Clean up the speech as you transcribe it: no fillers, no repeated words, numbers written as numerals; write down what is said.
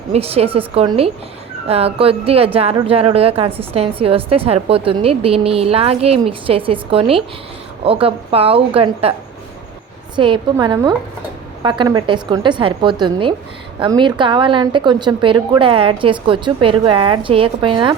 Mix చేసేసుకోండి. కొద్దిగా జారుడు జారుడుగా కన్సిస్టెన్సీ వస్తే సరిపోతుంది. దీన్ని ఇలాగే మిక్స్ చేసేసుకొని ఒక పావు గంట సేపు మనము పక్కన పెట్టేసుకుంటే సరిపోతుంది. మీరు కావాలంటే కొంచెం పెరుగు కూడా యాడ్ చేసుకోవచ్చు. పెరుగు యాడ్ చేయకపోయినా.